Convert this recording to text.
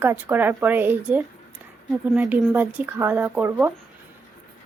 কাজ করার পরে এই যে এখানে ডিম ভাজছি, খাওয়া দাওয়া করবো।